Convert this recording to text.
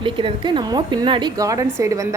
குளிக்கிறதுக்கு நம்ம பின்னாடி கார்டன் சைடு வந்து.